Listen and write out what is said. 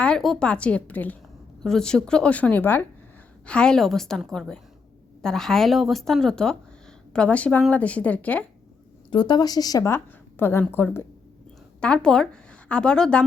4 ও 5ই April রোজ শুক্র ও শনিবার হায়েলে অবস্থান করবে। তারা হায়েলে অবস্থানরত প্রবাসী বাংলাদেশিদেরকে দূতাবাসের সেবা প্রদান করবে। তারপর আবারও।